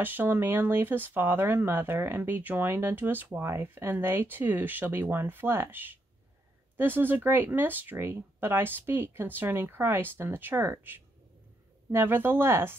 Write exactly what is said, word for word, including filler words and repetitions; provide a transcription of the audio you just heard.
Shall a man leave his father and mother, and be joined unto his wife, and they two shall be one flesh. This is a great mystery, but I speak concerning Christ and the church. Nevertheless,